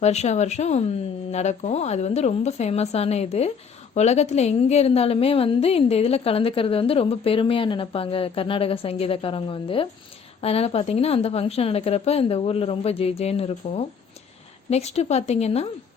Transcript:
வருஷா வருஷம் நடக்கும். அது வந்து ரொம்ப ஃபேமஸான இது. உலகத்தில் எங்கே இருந்தாலுமே வந்து இந்த இதில் கலந்துக்கிறது வந்து ரொம்ப பெருமையாக நினைப்பாங்க கர்நாடக சங்கீதக்காரவங்க வந்து. அதனால் பார்த்தீங்கன்னா அந்த ஃபங்க்ஷன் நடக்கிறப்ப இந்த ஊரில் ரொம்ப ஜே ஜேன்னு இருக்கும். நெக்ஸ்ட்டு பார்த்தீங்கன்னா.